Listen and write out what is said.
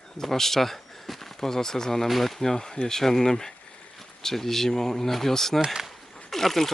Zwłaszcza poza sezonem letnio-jesiennym, czyli zimą i na wiosnę. A tymczasem